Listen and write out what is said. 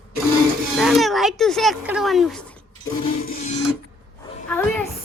તને વાઈટું ચેક કરવાનું છે. હવે.